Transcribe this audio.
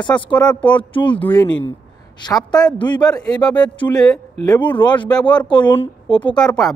Massage করার পর চুল ধুয়ে নিন। সপ্তাহে দুইবার এইভাবে চুলে লেবুর রস ব্যবহার করুন, উপকার পাবেন।